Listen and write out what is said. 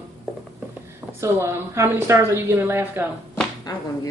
So, how many stars are you giving LAFCO? I'm gonna give.